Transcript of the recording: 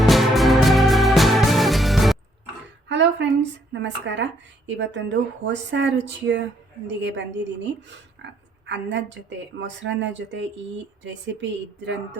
Hello friends, ನಮಸ್ಕಾರ. ಇವತ್ತೊಂದು ಹೊಸ ರುಚಿಯೊಂದಿಗೆ ಬಂದಿದ್ದೀನಿ. ಅನ್ನದ ಜೊತೆ, ಮೊಸರನ್ನ ಜೊತೆ ಈ ರೆಸಿಪಿ ಇದ್ರಂತೂ.